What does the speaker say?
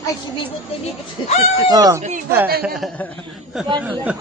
Ay, si Bibot din. Ay, Oh. si Bibot.